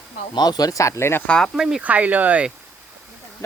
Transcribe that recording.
เหมาสวนสัตว์เลยนะครับ ไม่มีใครเลย